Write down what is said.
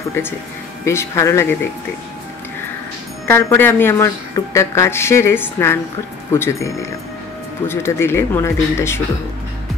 ফুটেছে, বেশ ভালো লাগে দেখতে। তারপরে আমি আমার টুকটাক কাজ সেরে স্নান করে পুজো দিয়ে নিলাম। পুজোটা দিলে মনে হয় দিনটা শুরু হোক।